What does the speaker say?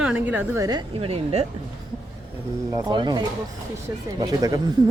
ആണെങ്കിൽ അതുവരെ ഇവിടെയുണ്ട്. എല്ലാ സാധനവും ഉണ്ട്. Type of fishes. പക്ഷേ ഇതൊക്കെ.